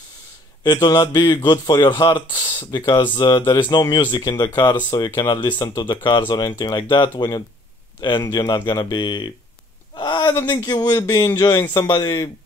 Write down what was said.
It will not be good for your heart because there is no music in the car, so you cannot listen to the cars or anything like that and you're not gonna be, I don't think you will be enjoying somebody.